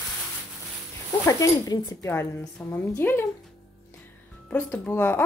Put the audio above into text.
Ну, хотя не принципиально на самом деле. Просто была